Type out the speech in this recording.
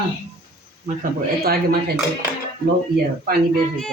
মাখাবো, এত আগে মাখাই, ইয়া পানি বের হয়ে।